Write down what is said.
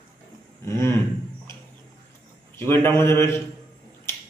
চিকেনটার মধ্যে বেশ।